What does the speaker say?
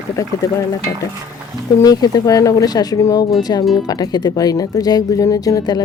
অতটা খেতে পারে না কাঁটা। তো মেয়ে খেতে পারে না বলে শাশুড়ি মাও বলছে আমিও কাঁটা খেতে পারি না। তো যাই হোক, দুজনের জন্য।